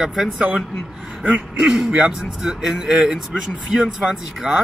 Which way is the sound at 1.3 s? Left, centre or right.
Right.